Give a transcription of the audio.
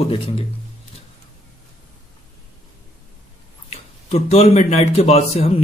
देखेंगे। तो 12 मिडनाइट के बाद से हम।